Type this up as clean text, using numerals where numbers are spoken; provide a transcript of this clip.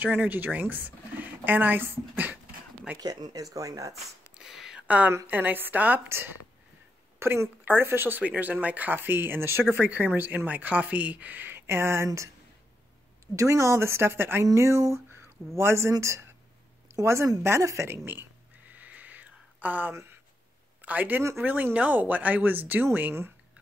Energy drinks, and my kitten is going nuts. And I stopped putting artificial sweeteners in my coffee and the sugar-free creamers in my coffee and doing all the stuff that I knew wasn't benefiting me. I didn't really know what I was doing.